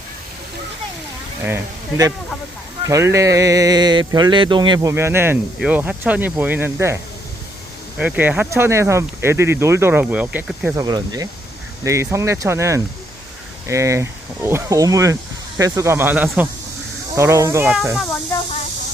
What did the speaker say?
여기도 있네요. 예. 근데 한번 가볼까요? 별내동에 보면은 요 하천이 보이는데 이렇게 하천에서 애들이 놀더라고요. 깨끗해서 그런지. 근데 이 성내천은 예, 오물 폐수가 많아서 더러운 것 같아요. 엄마 먼저 가요.